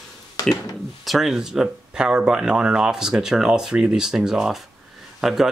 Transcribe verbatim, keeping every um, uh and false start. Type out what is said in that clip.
It, turning the power button on and off is gonna turn all three of these things off. I've got